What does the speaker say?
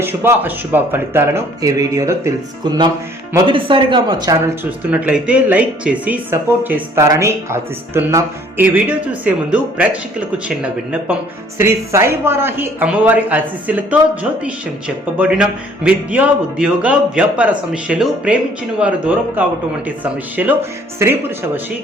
శుభ అశుభ ఫలితాలను ఈ వీడియోలో తెలుసుకుందాం. మొదటిసారిగా మా ఛానల్ చూస్తున్నట్లయితే లైక్ చేసి సపోర్ట్ చేస్తారని ఆశిస్తున్నాం. ఈ వీడియో చూసే ముందు ప్రేక్షకులకు చిన్న విన్నపం. శ్రీ సాయి వారాహి అమ్మవారి ఆశీస్సులతో జ్యోతిష్యం చెప్పబడిన విద్య, ఉద్యోగ, వ్యాపార సమస్యలు, ప్రేమించిన వారు దూరం కావటం వంటి సమస్యలు, స్త్రీ పురుష.